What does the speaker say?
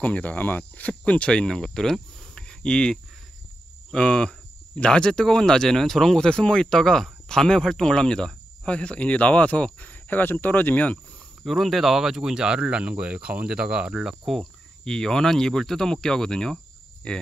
겁니다. 아마 숲 근처에 있는 것들은 낮에, 뜨거운 낮에는 저런 곳에 숨어 있다가 밤에 활동을 합니다. 해서 이제 나와서 해가 좀 떨어지면 요런 데 나와 가지고 이제 알을 낳는 거예요. 가운데다가 알을 낳고 이 연한 잎을 뜯어먹게 하거든요. 예.